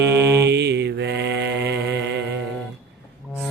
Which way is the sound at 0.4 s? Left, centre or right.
Right.